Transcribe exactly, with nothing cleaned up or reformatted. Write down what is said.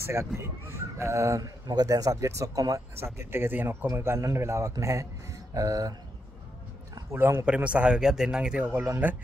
එකක් වෙයි. මොකද දැන් සබ්ජෙක්ට්ස් ඔක්කොම සබ්ජෙක්ට් එකේ තියෙන ඔක්කොම ගන්නන්න වෙලාවක් නැහැ. පුළුවන් උපරිම සහයෝගයක් දෙන්නම් ඉතින් ඔයගොල්ලන්ට.